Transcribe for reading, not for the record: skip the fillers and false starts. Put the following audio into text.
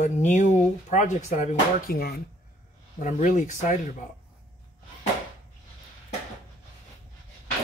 New projects that I've been working on that I'm really excited about.